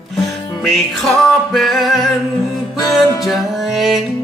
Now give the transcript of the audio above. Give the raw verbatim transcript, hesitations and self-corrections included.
ไม่ขอเป็นเพื่อนใจ